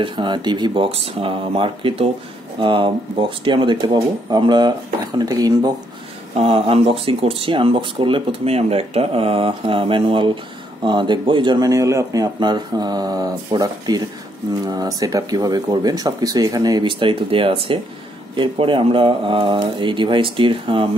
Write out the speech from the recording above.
TV box মার্কিত বক্সটি আমরা দেখতে পাবো। আমরা এখন এটাকে আনবক্সিং করছি। আনবক্স করলে প্রথমেই আমরা একটা ম্যানুয়াল দেখব। ইউজার ম্যানুয়ালে আপনি আপনার প্রোডাক্টটির সেট আপ কীভাবে করবেন সব কিছু এখানে বিস্তারিত দেওয়া আছে। এরপরে আমরা এই ডিভাইসটির